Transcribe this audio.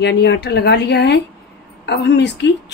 यानी आटा लगा लिया है। अब हम इसकी